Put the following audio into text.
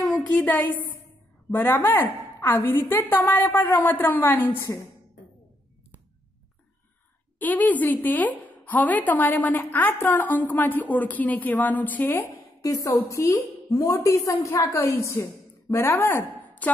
મૂકી દઈશ. બરાબર? આવી રીતે તમારે પણ રમત રમવાની છે. એવી જ રીતે હવે તમારે મને આ ત્રણ અંકમાંથી ઓળખીને કહેવાનું છે કે સૌથી મોટી સંખ્યા કઈ છે. બરાબર?